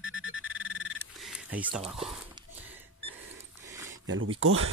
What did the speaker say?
Ahí está abajo. Ya lo ubicó.